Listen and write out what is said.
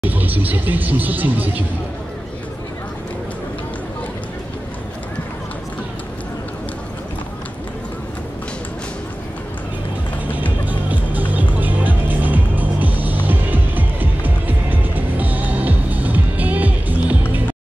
Телефон 705 774.